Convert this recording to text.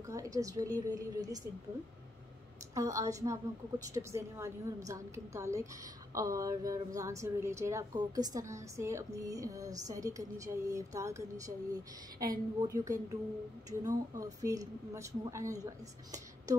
It is really really really simple. आज मैं आप लोगों को कुछ टिप्स देने वाली हूँ रमज़ान के मुतालिक और रमज़ान से रिलेटेड आपको किस तरह से अपनी सहरी करनी चाहिए, इफ्तार करनी चाहिए and what you can do to feel much more energize। तो।